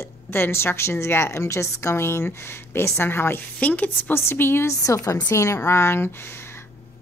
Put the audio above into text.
The instructions yet. I'm just going based on how I think it's supposed to be used. So if I'm saying it wrong,